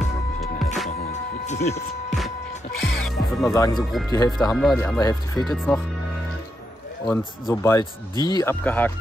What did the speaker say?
Ich würde ein Herz machen und funktioniert. Ich würde mal sagen, so grob die Hälfte haben wir, die andere Hälfte fehlt jetzt noch. Und sobald die abgehakt